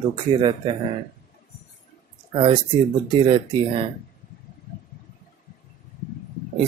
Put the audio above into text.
दुखी रहते हैं, अस्थिर बुद्धि रहती है।